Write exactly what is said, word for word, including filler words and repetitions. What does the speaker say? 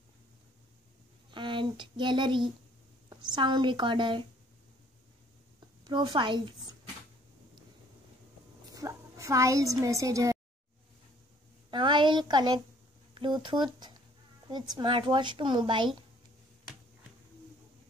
and gallery, sound recorder, profiles, f- files, messenger. Now I will connect Bluetooth with smartwatch to mobile.